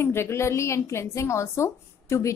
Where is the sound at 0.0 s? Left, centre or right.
Left.